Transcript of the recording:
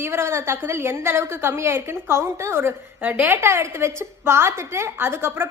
தீவிரவாத தாக்குதல் எந்த அளவுக்கு கம்மியாயிருக்குன்னு கவுண்ட் ஒரு டேட்டா எடுத்து வச்சு பார்த்துட்டு அதுக்கப்புறம்.